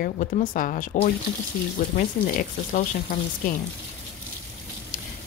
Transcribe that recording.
With the massage, or you can proceed with rinsing the excess lotion from your skin.